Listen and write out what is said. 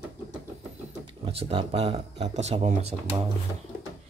Macet apa atas apa macet bawah?